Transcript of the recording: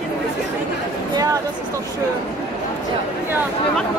Ja, das ist doch schön. Ja, wir machen.